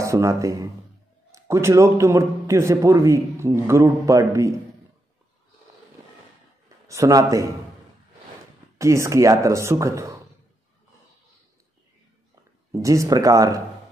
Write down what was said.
सुनाते हैं। कुछ लोग तो मृत्यु से पूर्व ही गरुड़ पाठ भी सुनाते हैं कि इसकी यात्रा सुखद हो। जिस प्रकार।